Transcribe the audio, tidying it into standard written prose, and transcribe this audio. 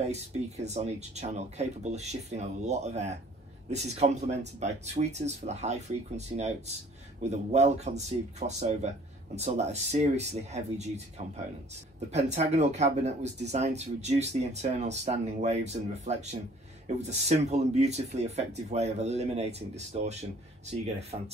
Bass speakers on each channel capable of shifting a lot of air. This is complemented by tweeters for the high frequency notes with a well-conceived crossover, and so that are seriously heavy duty components. The pentagonal cabinet was designed to reduce the internal standing waves and reflection. It was a simple and beautifully effective way of eliminating distortion, so you get a fantastic